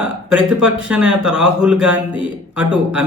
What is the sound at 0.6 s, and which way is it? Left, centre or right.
Speech, centre.